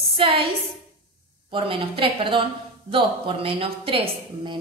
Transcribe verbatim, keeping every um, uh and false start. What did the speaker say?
seis por menos tres, perdón, dos por menos tres menos